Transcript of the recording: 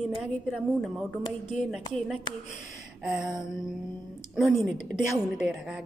Ĩno ya gĩithĩramu na maũndũ maingĩ na kĩ na kĩ. No niĩ ndĩ hau nĩ nderaga.